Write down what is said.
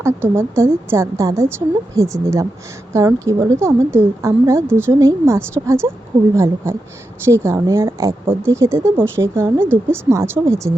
আর তোমার তাদের দাদার জন্য ভেজে নিলাম। কারণ কী বলো তো, আমরা দুজনেই মাছটা ভাজা খুবই ভালো খাই, সেই কারণে আর এক পদ দিয়ে খেতে দেবো, সেই কারণে দু পিস মাছও ভেজে নিলাম।